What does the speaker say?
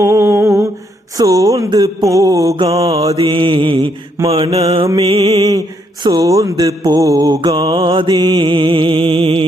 சோர்ந்து போகாதே மனமே, சோர்ந்து போகாதே.